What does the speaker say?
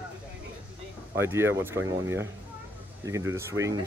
Idea what's going on here. You can do the swing.